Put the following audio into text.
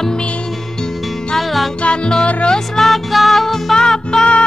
Alangkan luruslah kau papa.